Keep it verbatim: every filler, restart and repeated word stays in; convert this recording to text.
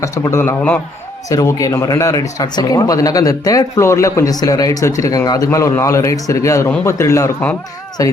கஷ்டப்பட்டு தான் ஆகணும். சரி, ஓகே, நம்ம ரெண்டாவது ride start second பார்த்தீங்கன்னாக்கா இந்த தேர்ட் ஃப்ளோரில் கொஞ்சம் சில ரைட்ஸ் வச்சிருக்காங்க. அதுக்கு மேலே ஒரு நாலு ரைட்ஸ் இருக்குது. அது ரொம்ப த்ரில்லாக இருக்கும். சரி.